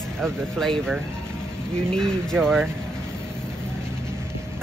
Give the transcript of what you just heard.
Of the flavor. You need your